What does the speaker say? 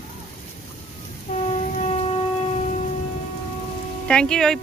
Thank you.